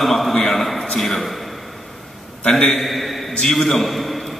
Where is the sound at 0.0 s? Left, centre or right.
Centre.